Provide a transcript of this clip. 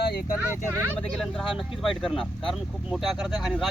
एखाद्या याच्या रेंजमध्ये गेल्यानंतर हा नक्कीच बाईट करणार, कारण खूप मोठ्या आकाराचा आहे आणि.